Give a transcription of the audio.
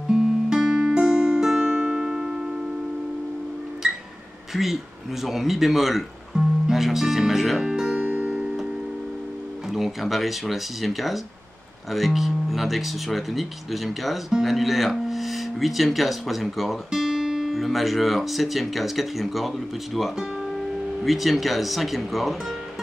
Puis nous aurons mi bémol majeur septième majeur, donc un barré sur la sixième case, avec l'index sur la tonique, deuxième case, l'annulaire huitième case, troisième corde, le majeur septième case, quatrième corde, le petit doigt huitième case, cinquième corde.